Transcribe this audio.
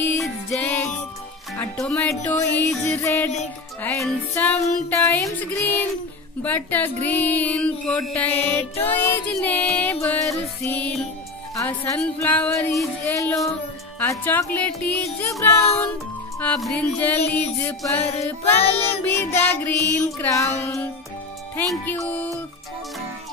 Is Jack. A tomato is red and sometimes green, but a green potato is never seen. A sunflower is yellow, a chocolate is brown, a brinjal is purple with a green crown. Thank you.